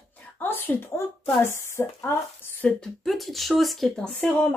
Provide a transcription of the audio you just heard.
Ensuite, on passe à cette petite chose qui est un sérum.